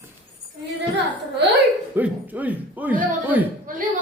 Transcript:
మీరేదో అసలు. ఓయ్, ఓయ్, ఓయ్, ఓయ్. మళ్ళీ.